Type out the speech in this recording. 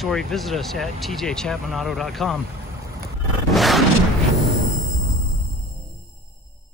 Story, visit us at tjchapmanauto.com.